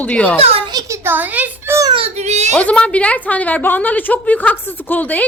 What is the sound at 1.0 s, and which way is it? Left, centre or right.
Speech, right.